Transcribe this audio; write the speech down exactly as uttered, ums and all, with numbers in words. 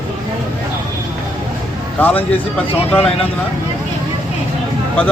కాలం చేసి పది సంవత్సరాలు అయినందున.